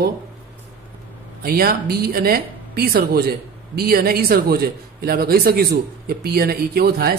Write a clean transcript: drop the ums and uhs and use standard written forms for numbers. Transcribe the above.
અહીંયા બી અને પી સરખો છે, બી અને ઈ સરખો છે, એટલે આપણે કહી શકીશું કે પી અને ઈ કેવો થાય?